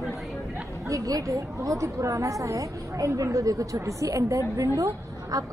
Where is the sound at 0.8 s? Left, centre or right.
Right.